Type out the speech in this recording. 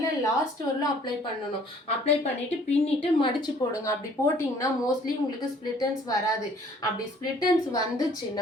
Last வரலும் apply பண்ணணும். Apply பண்ணிட்டு பின்னிட்டு மடிச்சு போடுங்க. அப்படி போட்டிங்கன்னா மோஸ்ட்லி உங்களுக்கு ஸ்பிளிட்டன்ஸ் வராது. அப்படி ஸ்பிளிட்டன்ஸ் வந்துச்சுன்னா